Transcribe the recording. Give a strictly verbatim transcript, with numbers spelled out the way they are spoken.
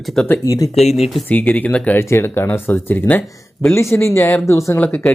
ചിത്രത്തെ ഇരു കൈ നീട്ടി സ്വീകരിക്കുന്ന കാഴ്ചയാണ് കാണാൻ സാധിച്ചിരിക്കുന്നത്. വെള്ളി, ശനി, ഞായർ ദിവസങ്ങളൊക്കെ.